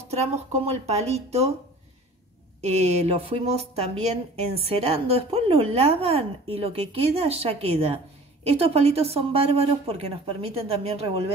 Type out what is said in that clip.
Mostramos cómo el palito lo fuimos también encerando. Después lo lavan y lo que queda ya queda. Estos palitos son bárbaros porque nos permiten también revolver.